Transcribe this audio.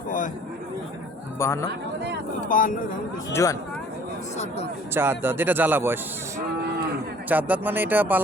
52। জোয়ান 4 দাঁত, যেটা জ্বালা বয়স। 4 দাঁত মানে এটা পালা।